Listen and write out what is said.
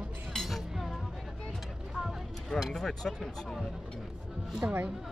Ладно, давай цокнемся и погнали. Давай.